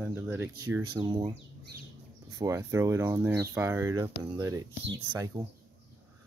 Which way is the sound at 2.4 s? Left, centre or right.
Centre.